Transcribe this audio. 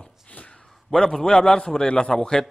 Bueno, pues voy a hablar sobre las agujetas.